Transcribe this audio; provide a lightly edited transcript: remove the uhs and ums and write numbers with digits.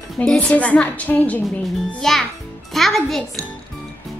This is not changing, babies. Yeah. How about this?